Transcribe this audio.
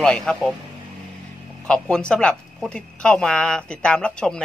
ร่อยครับผม ขอบคุณสำหรับผู้ที่เข้ามาติดตามรับชม